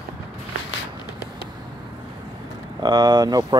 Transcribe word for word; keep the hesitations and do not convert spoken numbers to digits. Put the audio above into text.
Uh, no price.